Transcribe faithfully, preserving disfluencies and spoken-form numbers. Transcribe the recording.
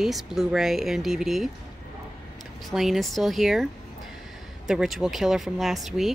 Blu-ray and D V D. Plane is still here. The Ritual Killer from last week.